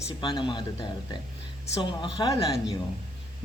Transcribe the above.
Isipan ng mga Duterte. So, ang akala nyo,